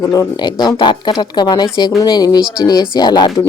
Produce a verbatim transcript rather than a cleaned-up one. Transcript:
এগুলো একদম টাটকা টাটকা বানাইছে, এগুলো নিয়ে মিষ্টি নিয়েছি আর লাড্ডু।